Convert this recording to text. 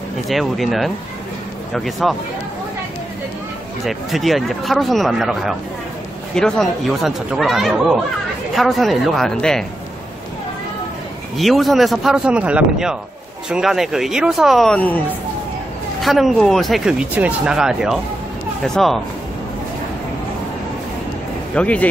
이제 우리는 여기서 이제 드디어 이제 8호선을 만나러 가요. 1호선, 2호선 저쪽으로 가는 거고 8호선은 일로 가는데, 2호선에서 8호선을 가려면요, 중간에 그 1호선 타는 곳에 그 위층을 지나가야 돼요. 그래서 여기 이제